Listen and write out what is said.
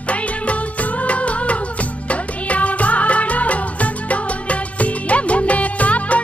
એ મુને.